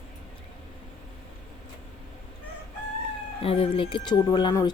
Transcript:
അതിലേക്ക് ചൂടുവെള്ളമാണ്.